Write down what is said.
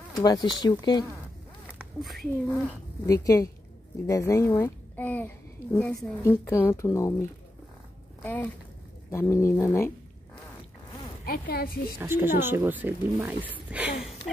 Tu vai assistir o quê? O filme. De quê? De desenho, é? É, de desenho. Encanto o nome. É. Da menina, né? É que assisti. Acho que a gente chegou cedo demais.